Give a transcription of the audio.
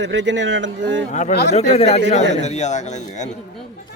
பிரச்சனை என்ன நடந்தது? தெரியாதாக்கள் இல்லையா?